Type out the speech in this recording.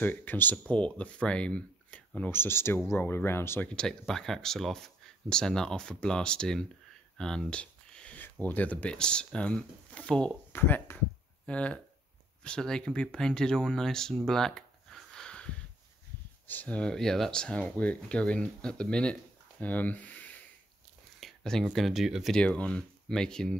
So it can support the frame and also still roll around, so I can take the back axle off and send that off for blasting and all the other bits for prep, so they can be painted all nice and black. So yeah, that's how we're going at the minute. I think I'm going to do a video on making